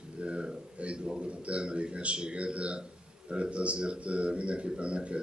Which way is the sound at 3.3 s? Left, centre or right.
Right.